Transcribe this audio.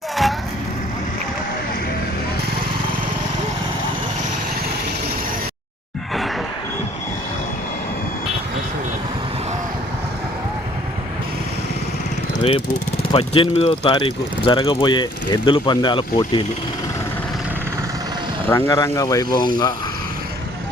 రేపు 18వ తారీఖు జరగబోయే ఎద్దుల పందాల పోటీలు రంగరంగ వైభవంగా.